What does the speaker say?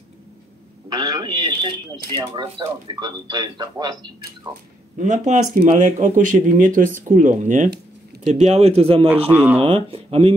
My nie jesteśmy z wracałem, tylko to jest na płaskim wszystko. No na płaskim, ale jak oko się wyjmie, to jest kulą, nie? Te białe to zamarzlina, a my